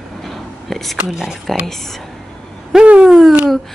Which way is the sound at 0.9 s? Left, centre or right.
Centre.